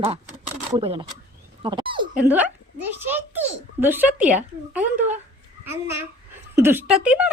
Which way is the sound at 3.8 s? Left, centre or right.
Centre.